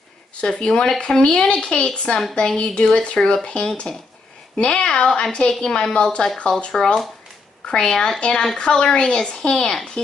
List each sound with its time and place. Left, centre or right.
0.4 s a woman's voice: centre